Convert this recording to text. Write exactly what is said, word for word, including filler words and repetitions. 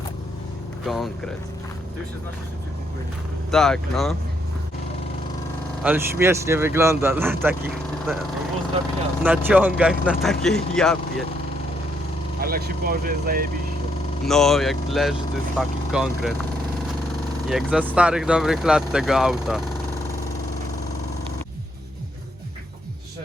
Konkret. Ty już się znacznie szybciej pompuje niż Tak, no. Ale śmiesznie wygląda na takich na, No bo zdrabiniasty. naciągach, na takiej japie. Ale jak się położy, jest zajebiście. No, jak leży, to jest taki konkret. Jak za starych dobrych lat tego auta.